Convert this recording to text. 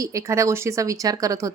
एखाद्या गोष्टीचा विचार करत होते.